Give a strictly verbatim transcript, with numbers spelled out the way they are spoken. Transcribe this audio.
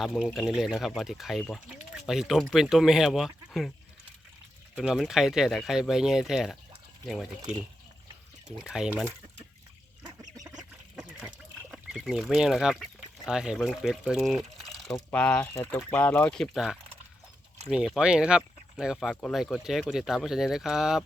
ามมึงกันเรื่อยๆนะครับ ว่าที่ไข่บ่ว่าที่ตัวเป็นตัวแม่บ่ เป็นว่ามันไข่แท้แต่ไข่ใบแง่แท้ล่ะยังว่าจะกิน กินไข่มัน ครับคลิปนี้ไม่ยังนะครับทายให้เบิ่งเป็ดเบิ่งตกปลาแต่ตกปลารอคลิปหน้า คลิปนี้พออย่างนี้นะครับแล้วก็ฝากกดไลค์กดแชร์กดติดตามให้ฉันด้วยนะครับ